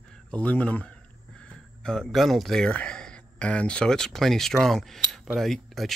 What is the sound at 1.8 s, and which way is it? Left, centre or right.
Speech, centre.